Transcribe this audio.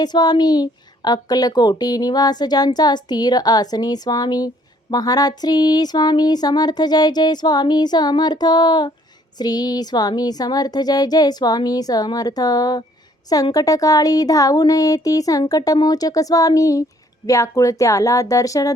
स्वामी. अक्कलकोटी निवास ज्यांचा स्थिर आसनी स्वामी. महाराज श्री स्वामी समर्थ जय जय स्वामी समर्थ. श्री स्वामी समर्थ जय जय स्वामी समर्थ. संकटकाळी धावून येती संकटमोचक स्वामी. व्याकुळ त्याला दर्शन.